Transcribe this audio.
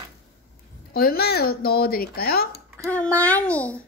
얼마나 넣어드릴까요? 많이.